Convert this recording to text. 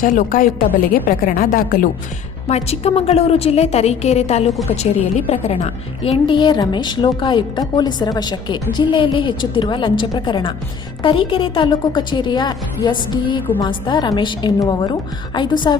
ಲೋಕಾಯುಕ್ತ ಬಲೆಗೆ ಪ್ರಕರಣ ದಾಖಲು. ಚಿಕ್ಕಮಗಳೂರು ಜಿಲ್ಲೆ ತರೀಕೆರೆ ತಾಲೂಕು ಕಚೇರಿಯಲ್ಲಿ ಪ್ರಕರಣ. ಎನ್ಡಿಎ ರಮೇಶ್ ಲೋಕಾಯುಕ್ತ ಪೊಲೀಸರ ವಶಕ್ಕೆ. ಜಿಲ್ಲೆಯಲ್ಲಿ ಹೆಚ್ಚುತ್ತಿರುವ ಲಂಚ ಪ್ರಕರಣ. ತರೀಕೆರೆ ತಾಲೂಕು ಕಚೇರಿಯ ಎಸ್ಡಿಎ ಗುಮಾಸ್ತ ರಮೇಶ್ ಎನ್ನುವವರು 5,000.